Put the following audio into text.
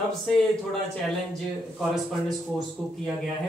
तब से थोड़ा challenge correspondence course को किया गया है।